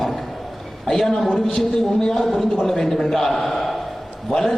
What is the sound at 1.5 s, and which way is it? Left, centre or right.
Speech, centre.